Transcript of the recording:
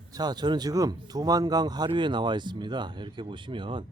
자, 저는 지금 두만강 하류에 나와 있습니다. 이렇게 보시면.